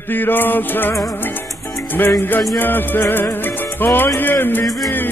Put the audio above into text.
Mentirosa, me engañaste, oye mi vida.